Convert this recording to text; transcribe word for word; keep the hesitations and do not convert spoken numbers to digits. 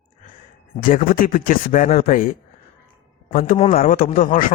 Jagapathi pictures బ్యానర్పై పంతొమ్మిది వందల అరవై తొమ్మిదో సంవత్సరం.